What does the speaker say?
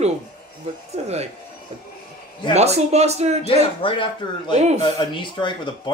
But like muscle buster? Yeah, right after like a knee strike with a